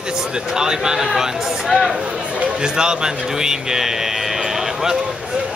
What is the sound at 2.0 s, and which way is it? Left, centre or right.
A man's voice, right.